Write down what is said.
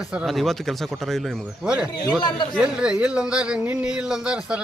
ಅದು ಇವತ್ತು ಕೆಲಸ ಕೊಟ್ಟಾರ ಇಲ್ಲ ನಿಮ್ಗೆ? ಹೋರಿ ಇಲ್ರಿ, ಇಲ್ಲ ಅಂದಾರ್ರಿ, ನಿನ್ನೆ ಇಲ್ಲ ಅಂದಾರ ಸರ್.